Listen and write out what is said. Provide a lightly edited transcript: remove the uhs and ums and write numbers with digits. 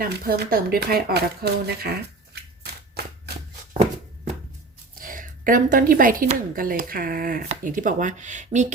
นำเพิ่มเติมด้วยไพ่ Oracle นะคะ เริ่มต้นที่ใบที่ 1 กันเลยค่ะ อย่างที่บอกว่ามี